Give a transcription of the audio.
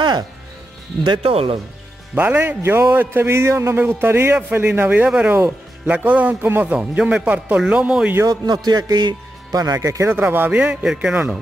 De todo, ¿vale? Yo este vídeo no me gustaría, feliz Navidad, pero las cosas son como son. Yo me parto el lomo y yo no estoy aquí para nada. Que quiera trabajar bien y el que no, no.